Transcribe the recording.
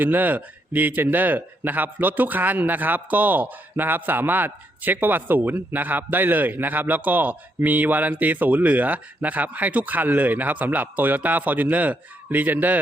Fortuner Legender นะครับรถทุกคันนะครับก็นะครับสามารถเช็คประวัติศูนย์นะครับได้เลยนะครับ แล้วก็มีwarranty ศูนย์เหลือนะครับให้ทุกคันเลยนะครับสำหรับ Toyota Fortuner Legender.